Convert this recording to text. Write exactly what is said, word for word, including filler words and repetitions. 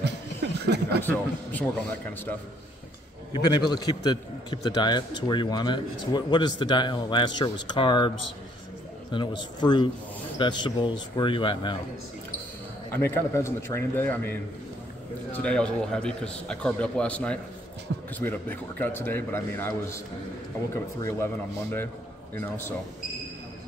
You know, so just work on that kind of stuff. You've been able to keep the keep the diet to where you want it. So what, what is the diet? Last year it was carbs, then it was fruit, vegetables. Where are you at now? I mean, it kind of depends on the training day. I mean, today I was a little heavy because I carbed up last night because we had a big workout today. But I mean, I was, I woke up at three eleven on Monday, you know, so.